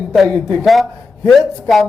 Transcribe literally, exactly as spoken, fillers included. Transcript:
येते का, हेच काम.